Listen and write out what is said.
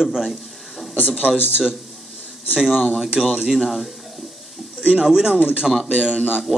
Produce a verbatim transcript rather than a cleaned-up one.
Celebrate, as opposed to think, oh my God, you know, you know, we don't want to come up there and like.